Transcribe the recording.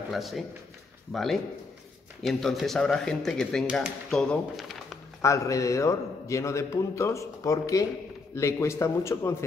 Clase, ¿vale? Y entonces habrá gente que tenga todo alrededor lleno de puntos porque le cuesta mucho concentrar.